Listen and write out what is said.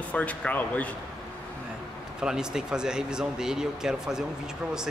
Ford Ka hoje. É. Falar nisso, tem que fazer a revisão dele e eu quero fazer um vídeo pra vocês.